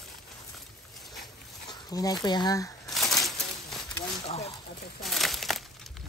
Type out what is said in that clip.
Hinay, kuya, ha. One step at a time.